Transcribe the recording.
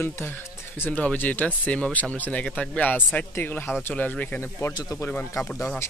পিছনটা হবে যে এটা সেম হবে, সামনে পিছনে একে থাকবে। আর সাইড থেকে এগুলো হাতা চলে আসবে। এখানে পর্যাপ্ত পরিমাণ কাপড় দেওয়া। আশা।